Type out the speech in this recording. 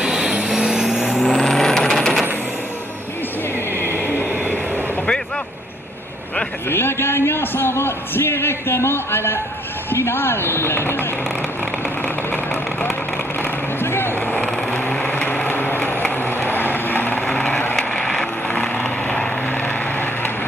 On fait ça? Le gagnant s'en va directement à la finale.